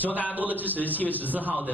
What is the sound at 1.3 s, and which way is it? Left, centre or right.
Cough, right.